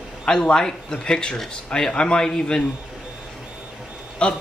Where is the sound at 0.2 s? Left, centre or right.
Centre.